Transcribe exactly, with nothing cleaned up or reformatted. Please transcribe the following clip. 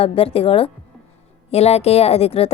ಅಭ್ಯರ್ಥಿಗಳು ಇಲಾಖೆಯ ಅಧಿಕೃತ.